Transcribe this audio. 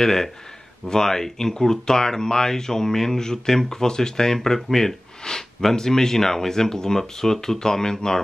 É, vai encurtar mais ou menos o tempo que vocês têm para comer. Vamos imaginar um exemplo de uma pessoa totalmente normal.